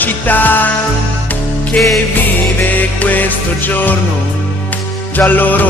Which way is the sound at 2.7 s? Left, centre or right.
Left.